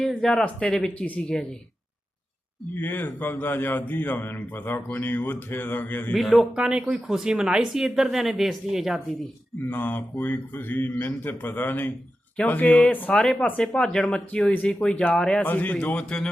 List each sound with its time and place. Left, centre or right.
0.2 s speech: centre
2.7 s speech: left
6.1 s speech: centre
9.6 s speech: left
15.4 s speech: left